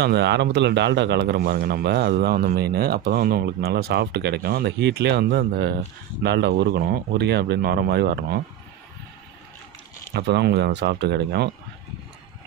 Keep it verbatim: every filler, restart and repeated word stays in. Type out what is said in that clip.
அந்த ஆரம்பத்தில் டால்டா கலக்கிற பாருங்க நம்ம, அதுதான் வந்து மெயின். அப்போ தான் வந்து உங்களுக்கு நல்லா சாஃப்ட் கிடைக்கும். அந்த ஹீட்லேயே வந்து அந்த டால்டா உருகணும், உருகி அப்படின்னு நுர மாதிரி வரணும். அப்போ தான் உங்களுக்கு அந்த சாஃப்ட்டு கிடைக்கும்.